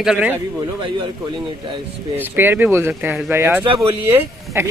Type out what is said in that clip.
निकल रहे हैं। अभी बोलो भाई, you are calling it spare. Spare भी बोल सकते हैं हर्ष भाई यार। एक्स्ट्रा बोलिए।